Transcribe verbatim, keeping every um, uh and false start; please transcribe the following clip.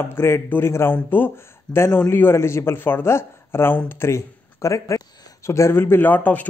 Upgrade during round two, then only you are eligible for the round three, correct? So there will be lot of